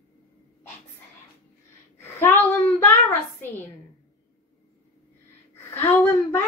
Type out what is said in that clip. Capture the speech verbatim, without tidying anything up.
Excellent. How embarrassing. How embarrassing.